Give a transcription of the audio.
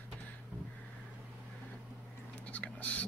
Just gonna.